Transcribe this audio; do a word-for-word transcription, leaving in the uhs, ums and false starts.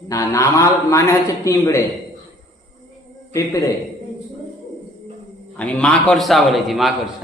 না, নামাল মানে হচ্ছে পিঁপড়ে, পিঁপড়ে। আমি মাকড়সা বলেছি, মাকড়সা।